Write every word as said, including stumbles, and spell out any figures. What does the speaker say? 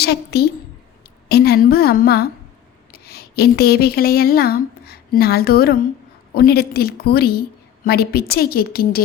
சக்தி, என் அன்பு அம்மா, என் தேவைகளையெல்லாம் நாள்தோறும் உன்னிடத்தில் கூறி மடிப்பிச்சை கேட்கின்றேன்.